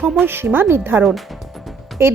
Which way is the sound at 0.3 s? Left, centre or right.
Right.